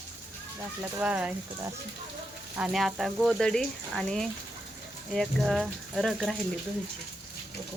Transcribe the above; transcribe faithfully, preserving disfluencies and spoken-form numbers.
घातल्यात वाळा इकडं असं. आणि आता गोदडी आणि एक रग राहिली धुवायची.